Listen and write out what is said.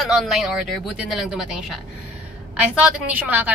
An online order, buti na lang dumating siya. I thought hindi siya makakarating.